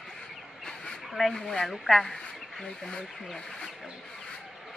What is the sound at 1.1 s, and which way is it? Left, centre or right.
Speech, centre.